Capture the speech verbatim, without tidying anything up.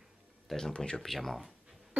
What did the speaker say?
Stai să-mi pun și eu pijamaua.